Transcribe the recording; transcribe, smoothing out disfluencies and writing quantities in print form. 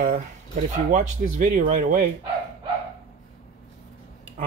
But if you watch this video right away,